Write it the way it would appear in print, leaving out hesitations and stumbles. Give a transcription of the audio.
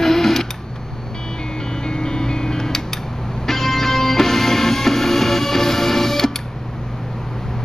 (no speech)